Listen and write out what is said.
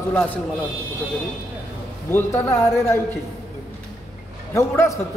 बाजूला असेल मला वाटतं कुठेतरी. बोलताना अरे रावी केली, एवढाच फक्त.